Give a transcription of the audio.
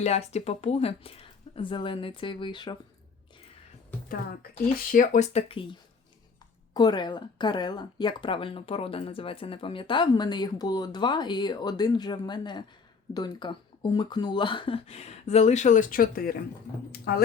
Лясті папуги. Зелений цей вийшов. Так, і ще ось такий. Корела, карела, як правильно порода називається, не пам'ятаю. В мене їх було два, і один вже в мене донька умикнула. Залишилось чотири. Але